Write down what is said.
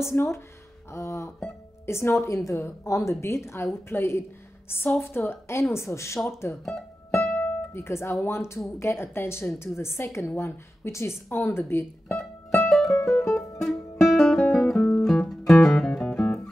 Note is not on the beat. I would play it softer and also shorter because I want to get attention to the second one, which is on the beat.